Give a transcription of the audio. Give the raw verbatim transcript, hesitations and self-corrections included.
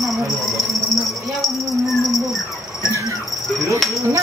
Ano ba?